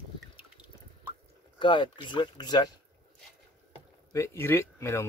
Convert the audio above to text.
Gayet güzel, güzel ve iri melon.